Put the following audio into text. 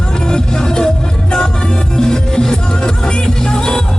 นี้ก็ฮู้น้องพี่ สองเฮานี้ก็ฮู้